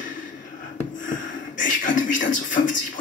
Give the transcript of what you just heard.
Ich könnte mich dann zu 50%